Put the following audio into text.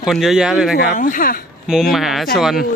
คนเยอะแยะเลยนะครับ ค่ะ มุมมหาชน